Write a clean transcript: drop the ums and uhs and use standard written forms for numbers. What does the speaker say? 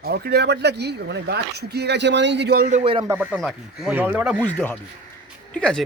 অর্কিডের ব্যাপারটা কি, মানে গাছ শুকিয়ে গেছে মানেই যে জল দেবো এরকম ব্যাপারটা না, কিন্তু তোমার জল দেওয়াটা বুঝতে হবে, ঠিক আছে?